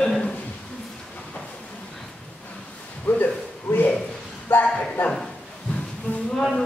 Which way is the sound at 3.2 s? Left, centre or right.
Left.